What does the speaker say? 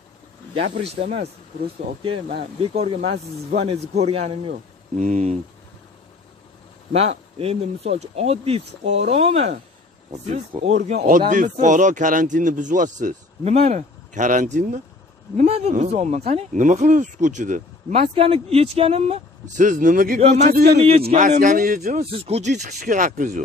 Gapirishda emas, просто aka, man bekorga man sizni звание ngizni ko'rganim yo'q. Man endi misol uchun oddiy fuqaroman. Siz organ odamisiz. Oddiy fuqaro karantinni buzyapsiz. Nimani? Karantinni? Nima deb buzyapman? Qani? Nima qilyapsiz ko'chada? Maskani yechganimmi? Siz nimaga ko'chada Yo, maskani yuribsiz? yechganimmi? Maskani yechimi? Siz ko'chaga chiqishga haqqingiz yo'q.